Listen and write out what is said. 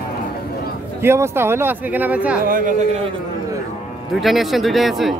কি অবস্থা হলো আজকে কেনা বেচা? দুইটা নিয়ে এসছেন, দুইটাই আছে?